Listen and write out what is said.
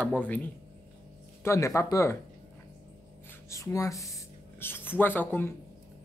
D'abord venir. Toi, n'aie pas peur. Vois ça comme.